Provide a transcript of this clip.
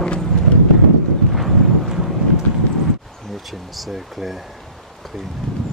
The Itchen is so clear, clean.